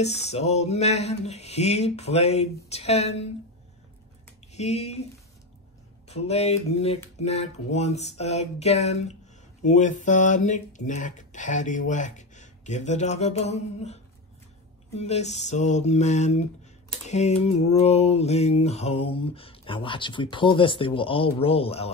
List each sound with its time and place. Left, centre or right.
0.0 s speech: centre
4.5 s speech: centre
6.0 s mantra: centre
7.2 s speech: centre
15.0 s speech: centre
17.0 s mantra: centre